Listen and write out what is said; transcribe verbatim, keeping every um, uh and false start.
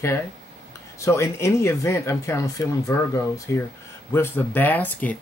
Okay? So in any event, I'm kind of feeling Virgos here with the basket.